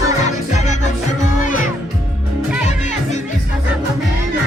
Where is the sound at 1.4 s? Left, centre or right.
Left.